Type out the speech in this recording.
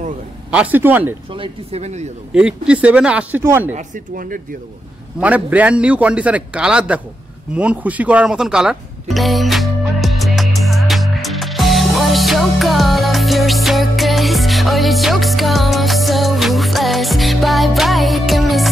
গাড়ি। RC 200। চলো, 87-এ দিয়ে দেবো। 87-এ RC 200। RC 200 দিয়ে দেবো। মানে ব্র্যান্ড নিউ কন্ডিশনে, কালার দেখো, মন খুশি করার মতন colour. Name. What a show, call off your circus. All your jokes come off so ruthless. Bye bye, you can miss.